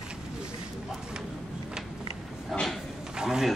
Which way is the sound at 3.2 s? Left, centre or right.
Centre.